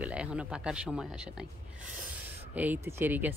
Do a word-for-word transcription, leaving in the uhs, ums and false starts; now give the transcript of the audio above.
এখনো পাকার সময় আসে নাই। এই তো চেরি গাছ।